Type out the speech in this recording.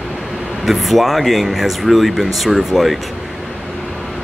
The vlogging has really been sort of like